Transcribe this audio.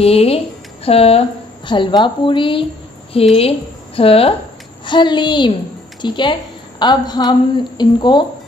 हे ह हलवा पूरी, हे ह हलीम। ठीक है, अब हम इनको